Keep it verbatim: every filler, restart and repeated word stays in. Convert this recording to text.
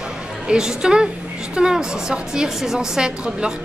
Et justement, justement, c'est sortir ses ancêtres de leur